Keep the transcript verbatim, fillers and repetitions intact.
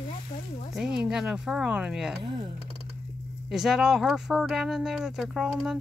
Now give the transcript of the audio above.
That bunny was They ain't got no fur on them yet. No. Is that all her fur down in there that they're crawling under?